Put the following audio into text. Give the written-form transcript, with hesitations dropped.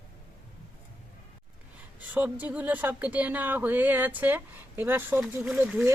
সবজিগুলো সব কেটে নেওয়া হয়ে গেছে। এবার সবজিগুলো ধুয়ে।